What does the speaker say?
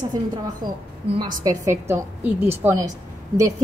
Hacer un trabajo más perfecto y dispones de